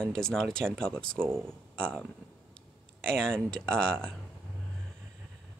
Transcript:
Does not attend public school. And